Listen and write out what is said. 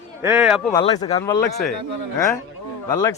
এ আপু, ভাল লাগছে গান? ভাল লাগছে? হ্যাঁ, ভাল লাগছে।